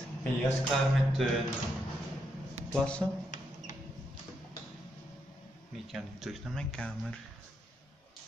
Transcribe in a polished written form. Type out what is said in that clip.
Ik ben juist klaar met plassen. Ik ga nu terug naar mijn kamer.